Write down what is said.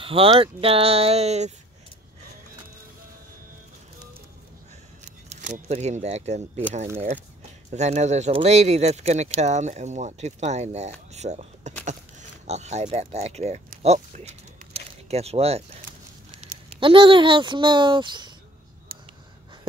Heart dies. We'll put him back in behind there, because I know there's a lady that's going to come and want to find that. So I'll hide that back there. Oh, guess what? Another house mouse.